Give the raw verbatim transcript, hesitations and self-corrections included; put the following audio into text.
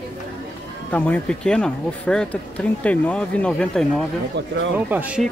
Tamanho pequeno, oferta trinta e nove reais e noventa e nove centavos. Opa, chique.